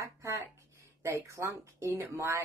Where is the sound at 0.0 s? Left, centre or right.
Right.